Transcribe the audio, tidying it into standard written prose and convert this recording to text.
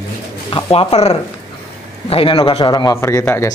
Wafer. Kayaknya nukar seorang wafer kita, guys.